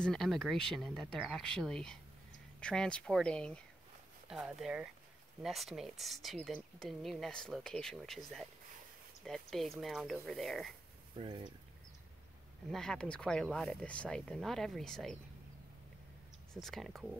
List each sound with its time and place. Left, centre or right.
0.0 s speech: centre
9.2 s speech: centre
11.1 s speech: centre
12.7 s speech: centre
16.5 s speech: centre